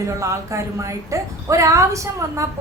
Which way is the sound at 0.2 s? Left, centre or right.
Right.